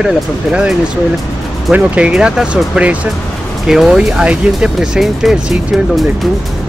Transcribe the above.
De la frontera de Venezuela. Bueno, qué grata sorpresa que hoy alguien te presente el sitio en donde tú